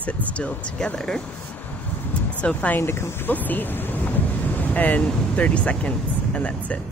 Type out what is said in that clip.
Sit still together. So find a comfortable seat and 30 seconds, and that's it.